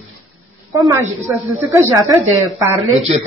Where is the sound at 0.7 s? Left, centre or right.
Centre.